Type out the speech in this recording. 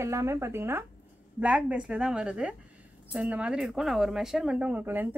எல்லாமே பார்த்தீங்கன்னா பிளாக் பேஸில் தான் வருது. ஸோ இந்த மாதிரி இருக்கும். நான் ஒரு மெஷர்மெண்ட்டும் உங்களுக்கு லென்த்.